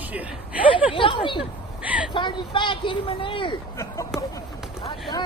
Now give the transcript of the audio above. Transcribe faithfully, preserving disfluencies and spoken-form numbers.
Shit. Get on him. Turned his back, hit him in the ear. I